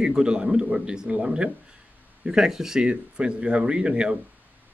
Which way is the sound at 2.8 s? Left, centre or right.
Right.